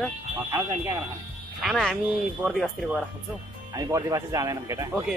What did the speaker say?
खाना चाहिँ हामी कहाँ गएर खाने? खाना हामी बर्दिवासतिर गएर खान्छौँ। हामी बर्दिवासै जाँदैनौँ केटा। ओके।